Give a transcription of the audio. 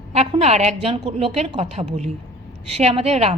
এখন আর একজন লোকের কথা বলি, সে আমাদের রাম।